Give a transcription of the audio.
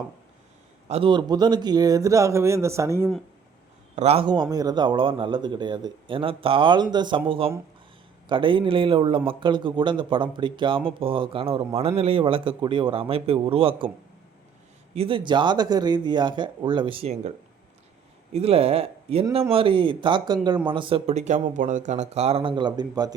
அது ஒரு புதனுக்கு எதிராகவே இந்த சனியும் ராகுவும் அமைகிறது அவ்வளோவா நல்லது கிடையாது. ஏன்னா தாழ்ந்த சமூகம், கடைநிலையில் உள்ள மக்களுக்கு கூட இந்த படம் பிடிக்காமல் போகக்கான ஒரு மனநிலையை வளர்க்கக்கூடிய ஒரு அமைப்பை உருவாக்கும். இது ஜாதக ரீதியாக உள்ள விஷயங்கள். இதில் என்ன மாதிரி தாக்கங்கள் மனசை பிடிக்காமல் போனதுக்கான காரணங்கள் அப்படின்னு.